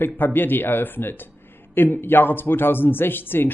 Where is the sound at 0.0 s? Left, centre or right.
Left.